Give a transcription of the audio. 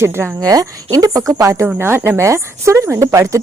வச்சிடுறாங்க. இந்த பக்கம் பார்த்தோம்னா நம்ம சுடர் வந்து படுத்து.